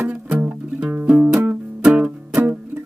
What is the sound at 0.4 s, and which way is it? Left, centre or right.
Music, right.